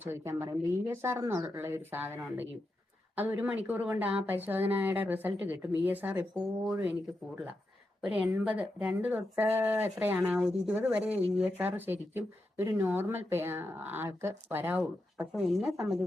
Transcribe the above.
പരിശോധിക്കാൻ പറയുമ്പോൾ ESR എന്നുള്ള ഒരു സാധനമുണ്ട്. അതൊരു മണിക്കൂർ കൊണ്ട് ആ പരിശോധനയുടെ റിസൾട്ട് കിട്ടും. ESR എപ്പോഴും എനിക്ക് കൂടുതലാണ്. ഒരു 80, 2 തൊട്ട് എത്രയാണ് ഒരു 20 വരെ ESR ശരിക്കും ഒരു നോർമൽ ആൾക്ക് വരാവുള്ളൂ. പക്ഷെ എന്നെ സംബന്ധിച്ച്.